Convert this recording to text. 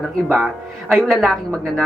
Ng iba ay yung lalaking magnanakaw.